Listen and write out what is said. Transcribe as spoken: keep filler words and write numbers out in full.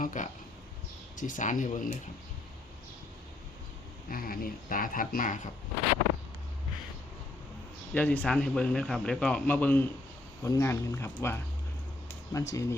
เราก็ สิสานให้เบิ่งเลยครับ อ่านี่ตาถัดมาครับ เดี๋ยวสิสานให้เบิ่งเลยครับ แล้วก็มาเบิ่งผลงานกันครับว่า มันสินี่